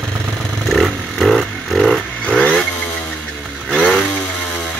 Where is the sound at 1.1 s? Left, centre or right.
Centre.